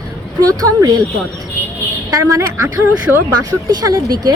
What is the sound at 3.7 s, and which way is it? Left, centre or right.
Speech, right.